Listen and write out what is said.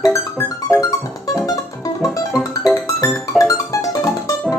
(no speech)